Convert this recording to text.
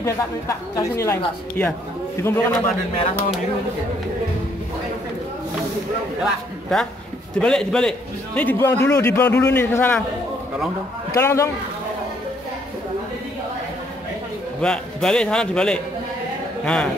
Biar tak kasih nilai. Iya, dikumpulkan aja. Perpaduan merah sama biru bagus ya. Ya, Pak. Dah, dibalik, dibalik. Ini dibuang dulu nih ke sana. Tolong dong. Tolong dong. Coba dibalik sana, dibalik. Nah.